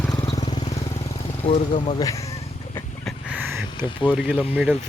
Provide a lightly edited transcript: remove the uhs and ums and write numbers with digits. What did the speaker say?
पोरग मग त्या पोरगीला मिडल.